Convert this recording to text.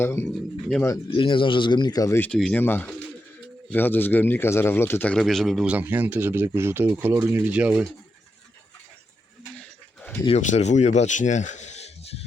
Nie ma, nie zdążę z gołębnika wyjść, tu ich nie ma. Wychodzę z gołębnika, zaraz wloty tak robię, żeby był zamknięty, żeby tego żółtego koloru nie widziały. I obserwuję bacznie.